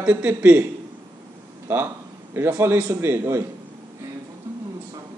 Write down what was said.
HTTP, tá? Eu já falei sobre ele. Oi. Voltando no socket.